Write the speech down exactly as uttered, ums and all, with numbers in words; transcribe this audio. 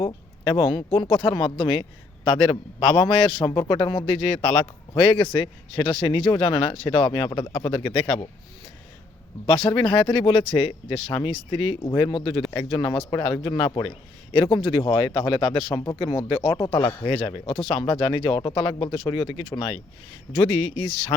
এবং কোন কথার মাধ্যমে তাদের বাবা মায়ের সম্পর্কটার মধ্যে যে তালাক হয়ে গেছে সেটা সে নিজেও জানে না, সেটাও আমি আপনাদেরকে দেখাবো। বাশার বিন হায়াত আলী বলেছে যে স্বামী স্ত্রী উভয়ের মধ্যে যদি একজন নামাজ পড়ে আরেকজন না পড়ে, এরকম যদি হয় তাহলে তাদের সম্পর্কের মধ্যে অটো তালাক হয়ে যাবে। অথচ আমরা জানি যে অটো তালাক বলতে শরীয়তে কিছু নাই। যদি স্বামী